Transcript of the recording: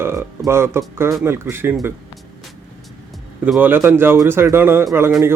ഭാഗത്തൊക്കെ നെൽകൃഷിയുണ്ട്. ഇതുപോലെ തഞ്ചാവൂർ സൈഡാണ് വേളാങ്കണ്ണിക്ക്.